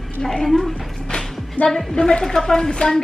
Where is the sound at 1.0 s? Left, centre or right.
Centre.